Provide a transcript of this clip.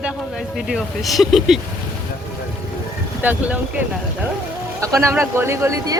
দেখো guys, video office দেখলাম কে না। এখন আমরা গলি গলি দিয়ে।